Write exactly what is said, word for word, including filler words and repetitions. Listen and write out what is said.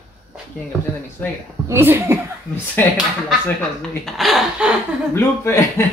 ¿Quién canción de mi suegra? Mi suegra. Mi suegra, la suegra suya. Blooper.